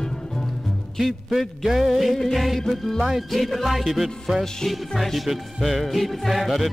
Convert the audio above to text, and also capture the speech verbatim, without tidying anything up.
Keep it gay, Keep it gay. Keep it light, Keep it light. Keep it fresh, Keep it fresh. Keep it fair, Keep it fair. Let it.